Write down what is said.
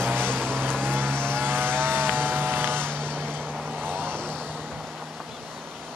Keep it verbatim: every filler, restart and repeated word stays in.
(no speech)